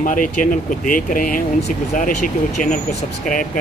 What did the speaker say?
हमारे चैनल को देख रहे हैं उनसे गुजारिश है कि वो चैनल को सब्सक्राइब करें।